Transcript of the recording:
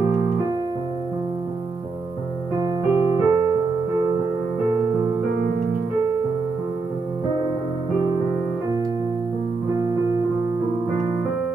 (no speech)